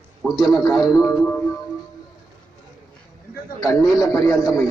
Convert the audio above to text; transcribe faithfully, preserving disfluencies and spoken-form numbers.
ఉద్యమకారులు కన్నీళ్ల పర్యంతమై.